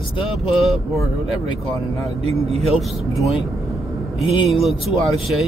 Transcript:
StubHub or whatever they call it now, the Dignity Health joint. He ain't look too out of shape.